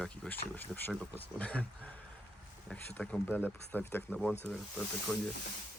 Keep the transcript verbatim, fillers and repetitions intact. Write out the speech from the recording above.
Jakiegoś czegoś lepszego pod spodem. Jak się taką belę postawi tak na łące, to te konie.